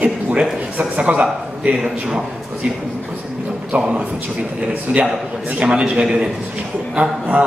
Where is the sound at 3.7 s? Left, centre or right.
Right.